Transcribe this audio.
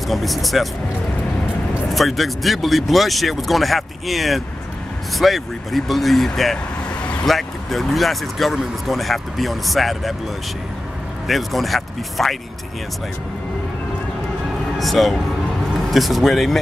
Going to be successful. Frederick Douglass did believe bloodshed was going to have to end slavery, but he believed that the United States government was going to have to be on the side of that bloodshed. They was going to have to be fighting to end slavery. So this is where they met.